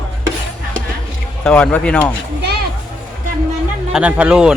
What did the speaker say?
สะออนว่าพี่น้อง แยกกันมานั่น อันนั้นพะโล้